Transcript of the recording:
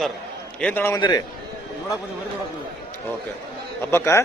Sir, ಏನು ತಗೊಂಡ್ ಬಂದಿರಿ? ಓಕೆ, ಹಬ್ಬಕ್ಕ?